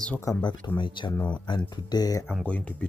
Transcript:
Welcome back to my channel, and today I'm going to be